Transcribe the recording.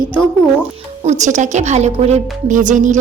তবুও উচ্ছেটাকে ভালো করে ভেজে নিলে।